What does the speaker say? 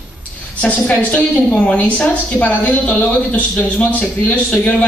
Σας ευχαριστώ για την υπομονή σας και παραδίδω το λόγο και το συντονισμό της εκδήλωσης στον Γιώργο.